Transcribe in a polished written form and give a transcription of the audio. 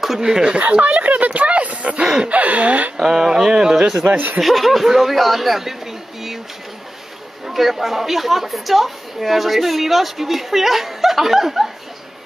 Couldn't move. Oh, look at the dress. Yeah, the dress is nice. Lovely on them. Absolutely beautiful. Be hot stuff. Yeah, right. Just be weak for you.